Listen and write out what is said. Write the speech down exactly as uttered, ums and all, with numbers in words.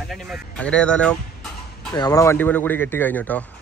അങ്ങനെ ഏതായാലും നമ്മളെ വണ്ടി പോലെ കൂടി കെട്ടി കഴിഞ്ഞു കേട്ടോ.